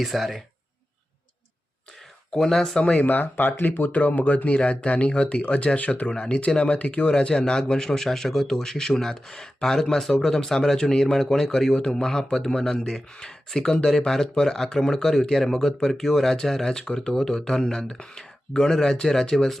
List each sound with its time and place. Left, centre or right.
0.0 s speech: centre
2.3 s speech: centre
2.7 s speech: left
3.9 s speech: left; by 19.5 s centre